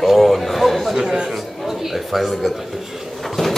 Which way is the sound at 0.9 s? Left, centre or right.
Right.